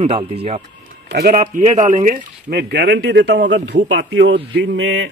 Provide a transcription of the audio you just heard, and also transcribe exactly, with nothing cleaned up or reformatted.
डाल दीजिए आप। अगर आप ये डालेंगे, मैं गारंटी देता हूं, अगर धूप आती हो दिन में।